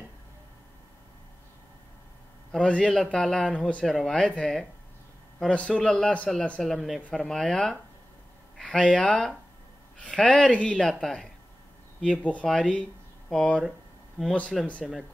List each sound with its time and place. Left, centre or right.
2.5 s a man's voice: centre
3.8 s a man's voice: centre
14.8 s speech: centre